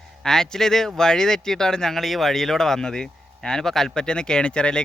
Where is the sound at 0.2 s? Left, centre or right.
Centre.